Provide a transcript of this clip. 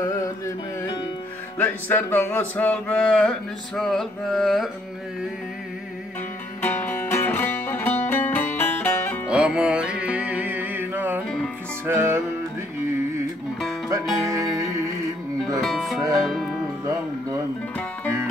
Elimi le ister dağa sal beni, sal beni. Ama inan ki sevdiğim benim de bu sevdamdan.